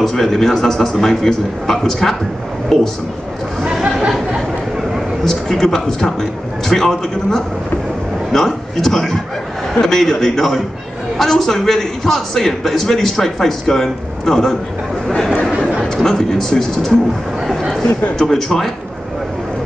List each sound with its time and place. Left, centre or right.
0.0 s a man's voice: centre
3.6 s chatter: centre
4.9 s a man's voice: centre
15.8 s a man's voice: centre
17.4 s a sound: centre
18.1 s a man's voice: centre